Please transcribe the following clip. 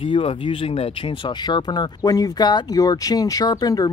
View of using that chainsaw sharpener. When you've got your chain sharpened or